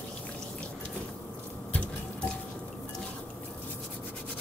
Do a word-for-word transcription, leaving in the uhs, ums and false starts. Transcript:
(no speech)